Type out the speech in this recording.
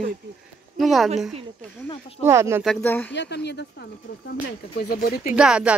Ну ладно. Ладно тогда. Я там не достану просто. Там глянь, какой забор. И ты Да.